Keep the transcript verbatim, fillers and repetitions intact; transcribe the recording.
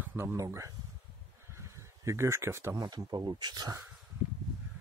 Намного. И гэшки автоматом получится.